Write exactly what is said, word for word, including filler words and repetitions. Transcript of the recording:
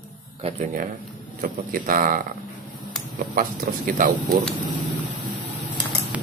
Gaconya coba kita lepas terus kita ukur.